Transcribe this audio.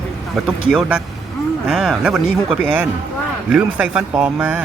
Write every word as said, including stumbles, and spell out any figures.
มันต้องเคี้ยวนัก อ้าวแล้ววันนี้ฮู้กับพี่แอน ว่า ลืมใส่ฟันปลอมมา